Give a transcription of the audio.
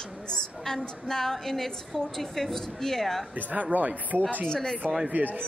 And now in its 45th year. Is that right? 45 years. Yes.